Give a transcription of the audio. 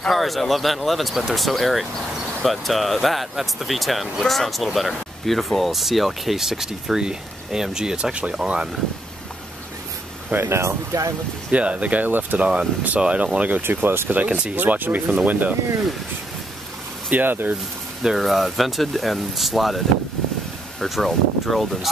Cars, I love 911s, but they're so airy. But that's the V10, which sounds a little better. Beautiful CLK63 AMG. It's actually on right now. The guy left it. Yeah, the guy left it on, so I don't want to go too close because I can see he's watching me from the window. Huge. Yeah, they're vented and slotted, or drilled and